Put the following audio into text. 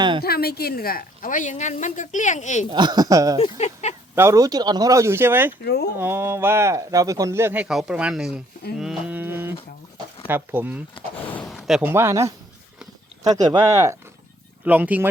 ถ้าไม่กินก็เอาไว้อย่างนั้นมันก็เกลี้ยงเอง เรารู้จุดอ่อนของเราอยู่ใช่ไหม รู้ อ๋อว่าเราเป็นคนเลือกให้เขาประมาณหนึ่ง ครับผม แต่ผมว่านะ ถ้าเกิดว่าลองทิ้งไว้